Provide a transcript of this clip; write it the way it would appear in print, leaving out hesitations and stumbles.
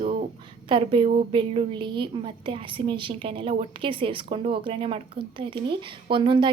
ಕರಿಬೇವು, ಬೆಳ್ಳುಳ್ಳಿ ಮತ್ತು ಹಸಿಮೆಣ್ಸಿನ್ಕಾಯಿನೆಲ್ಲ ಒಟ್ಟಿಗೆ ಸೇರಿಸ್ಕೊಂಡು ಒಗ್ಗರಣೆ ಮಾಡ್ಕೊತಾ ಇದ್ದೀನಿ ಒಂದೊಂದಾಗಿ.